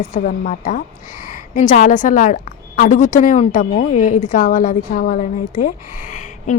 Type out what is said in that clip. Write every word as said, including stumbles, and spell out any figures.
అనమాట. నేను చాలాసార్లు అడుగుతూనే ఉంటాము, ఇది కావాలి అది కావాలని అయితే.